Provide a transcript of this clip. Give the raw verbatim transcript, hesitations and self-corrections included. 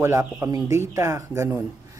Wala po kaming data, ganun.